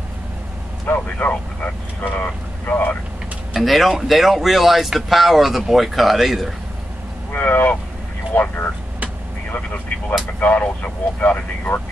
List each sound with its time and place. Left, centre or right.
0.9 s speech: left
3.5 s speech: centre
7.3 s speech: left
10.4 s speech: left